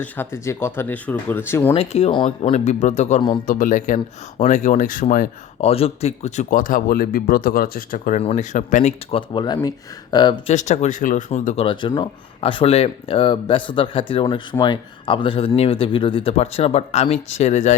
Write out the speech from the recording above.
সাথে যে কথা নিয়ে শুরু করেছি, অনেকেই অনেক বিব্রতকর মন্তব্য লেখেন, অনেকে অনেক সময় অযৌক্তিক কিছু কথা বলে বিব্রত করার চেষ্টা করেন, অনেক সময় প্যানিকড কথা বলেন। আমি চেষ্টা করি সেগুলো সমৃদ্ধ করার জন্য। আসলে ব্যস্ততার খাতিরে অনেক সময় আপনাদের সাথে নিয়মিত ভিডিও দিতে পারছি না, বাট আমি ছেড়ে যাই।